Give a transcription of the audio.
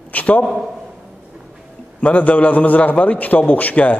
Kitob, mana davlatimiz rahbari kitob o'qishga.